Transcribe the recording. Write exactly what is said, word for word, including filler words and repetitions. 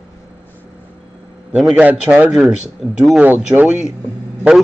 Then we got Chargers dual Joey